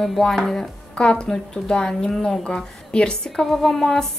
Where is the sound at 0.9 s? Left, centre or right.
Left.